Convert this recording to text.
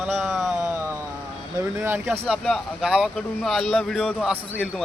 मला नवीन नवीन आणखी असंच आपल्या गावाकडून आलेला व्हिडिओ असंच येईल तुम्हाला.